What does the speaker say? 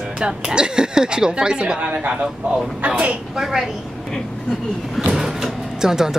Dump that. She gonna fight somebody. Okay, we're ready. Dun dun dun.